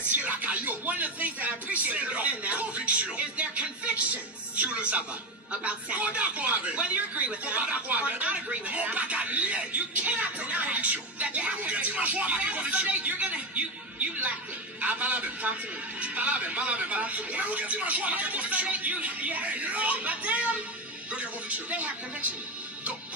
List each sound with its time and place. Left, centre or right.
0.1 s music: right
5.5 s speech: right